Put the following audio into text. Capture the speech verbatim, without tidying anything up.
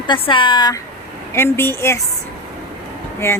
Sa M B S. Ayan.